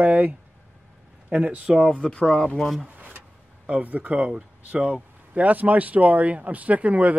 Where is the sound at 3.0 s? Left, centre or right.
Right.